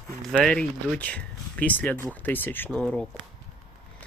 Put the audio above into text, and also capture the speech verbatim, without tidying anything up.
Двері йдуть після двохтисячного року.